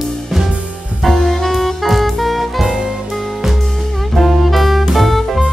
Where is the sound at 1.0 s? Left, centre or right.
Centre.